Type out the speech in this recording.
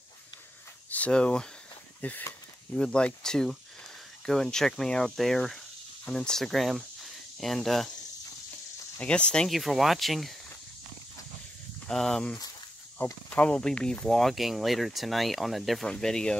So, if you would like to go and check me out there on Instagram. And, I guess thank you for watching. I'll probably be vlogging later tonight on a different video.